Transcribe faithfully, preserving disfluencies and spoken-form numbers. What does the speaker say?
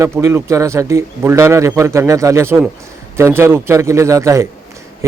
पुढील उपचारासाठी बुलढाणा रेफर करण्यात आले असून त्यांच्यावर उपचार केले जात आहे.